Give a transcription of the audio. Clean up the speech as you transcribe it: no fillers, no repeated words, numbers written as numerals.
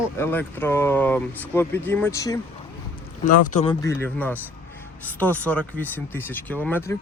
Електросклопідіймачі. На автомобілі в нас 148 тисяч кілометрів.